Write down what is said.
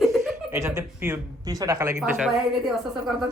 याच्यात ते पीस टाकायला लागेल त्याच्यात. ते असं असं करतात.